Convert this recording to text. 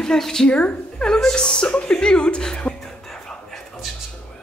Blijft hier. En dan ben ik zo benieuwd. Ik denk dat Devran echt enthousiast gaat worden.